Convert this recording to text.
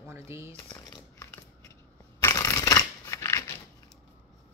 One of these.